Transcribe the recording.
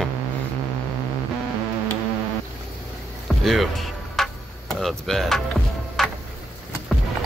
Ew. Oh, it's bad.